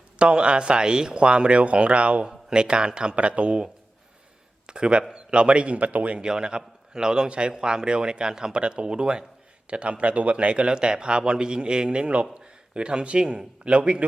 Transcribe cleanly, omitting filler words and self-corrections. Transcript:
ต้องอาศัยความเร็วของเราในการทำประตู คือแบบเราไม่ได้ยิงประตูอย่างเดียวนะครับ เราต้องใช้ความเร็วในการทำประตูด้วย จะทำประตูแบบไหนก็แล้วแต่พาบอลไปยิงเองเน้งหลบ หรือทำชิ่งแล้ววิ่งด้วย